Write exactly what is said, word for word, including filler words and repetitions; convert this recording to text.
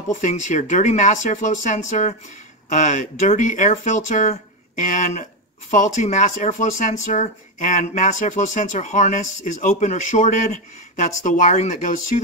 Couple things here: dirty mass airflow sensor, uh, dirty air filter, and faulty mass airflow sensor, and mass airflow sensor harness is open or shorted. That's the wiring that goes to